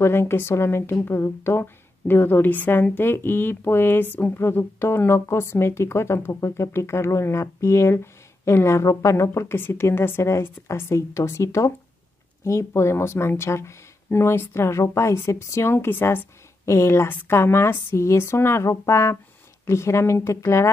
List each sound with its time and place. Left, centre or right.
0.0 s a woman's voice: left